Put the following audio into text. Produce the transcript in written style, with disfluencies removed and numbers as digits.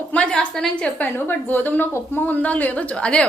ఉప్మా చేస్తానని చెప్పాను, బట్ గోధుమ నూక ఉప్మా ఉందో లేదో అదే.